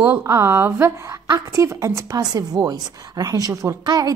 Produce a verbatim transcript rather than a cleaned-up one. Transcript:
Of active and passive voice. راح نشوفوا القاعدة.